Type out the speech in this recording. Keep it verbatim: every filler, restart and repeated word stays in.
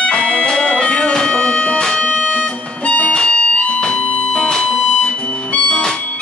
I love you.